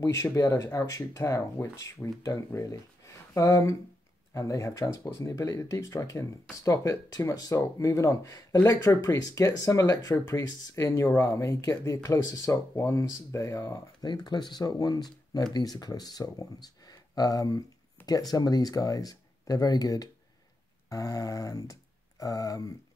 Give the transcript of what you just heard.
We should be able to outshoot Tau, which we don't really. And they have transports and the ability to deep strike in. Stop it. Too much salt. Moving on. Electro Priests. Get some Electro Priests in your army. Get the close assault ones. Are they the close assault ones? No, these are close assault ones. Get some of these guys. They're very good. And